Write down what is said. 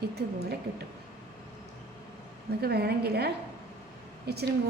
ഇതുപോലെ കിട്ടും. നിങ്ങൾക്ക് വേണമെങ്കിൽ ഇച്ചിരി.